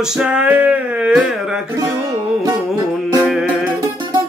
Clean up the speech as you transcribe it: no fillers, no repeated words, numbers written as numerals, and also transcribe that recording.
Σ' αέρα κλιούνε.